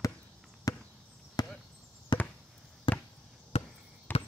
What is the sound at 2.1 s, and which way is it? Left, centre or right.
Chop, left.